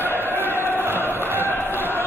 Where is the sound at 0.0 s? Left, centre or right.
Left.